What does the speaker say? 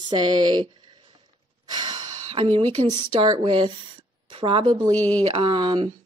Say, I mean, we can start with probably,